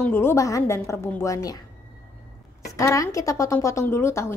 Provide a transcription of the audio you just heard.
Dulu bahan dan perbumbuannya. Sekarang kita potong-potong dulu tahunya.